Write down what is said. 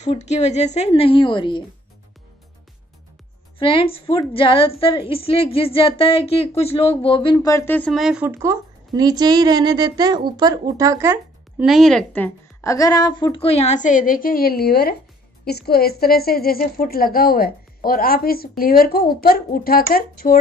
Foot की वजह से नहीं हो रही है। फ्रेंड्स, फुट ज़्यादातर इसलिए घिस जाता है कि कुछ लोग बॉबिन पढ़ते समय फुट को नीचे ही रहने देते हैं, ऊपर उठाकर नहीं रखते हैं। अगर आप फुट को यहाँ से, ये देखिए ये लीवर है, इसको इस तरह से जैसे फुट लगा हुआ है और आप इस लीवर को ऊपर उठाकर छोड़।